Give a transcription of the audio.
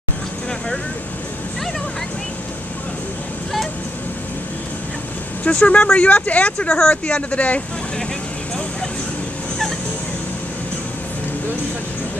Can I hurt her? No, don't hurt me. Just remember, you have to answer to her at the end of the day. Those are such shoes.